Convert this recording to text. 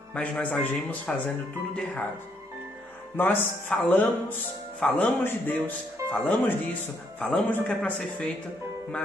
Mas nós agimos fazendo tudo de errado. Nós falamos de Deus, falamos disso, falamos do que é para ser feito,